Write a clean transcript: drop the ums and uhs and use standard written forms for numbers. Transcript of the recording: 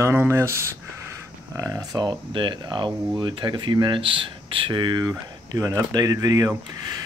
Done on this. I thought that I would take a few minutes to do an updated video.